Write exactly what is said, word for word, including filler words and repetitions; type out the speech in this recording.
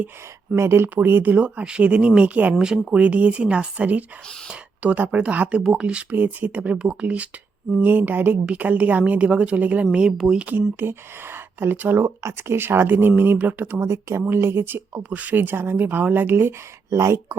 Medal পরিয়ে দিল। আর সেদিনই মেয়েকে অ্যাডমিশন করিয়ে দিয়েছি নার্সারির। তো তারপরে তো হাতে বুক লিস্ট পেয়েছি, তারপরে বুক লিস্ট নিয়ে ডাইরেক্ট বিকাল দিকে আমি আর দিবাকে চলে গেলাম মেয়ের বই কিনতে। তাহলে চলো, আজকে সারাদিনের মিনি ব্লগটা তোমাদের কেমন লেগেছে অবশ্যই জানাবে, ভালো লাগলে লাইক।